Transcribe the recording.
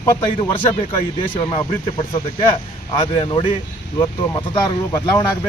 25 ವರ್ಷ ಬೇಕಾ ಈ ದೇಶವನ್ನು ಅಭಿವೃದ್ಧಿ ಪಡಿಸೋದಕ್ಕೆ? ಆದರೆ ನೋಡಿ, ಇವತ್ತು ಮತದಾರರು ಬದಲಾವಣೆ ಆಗಬೇಕು.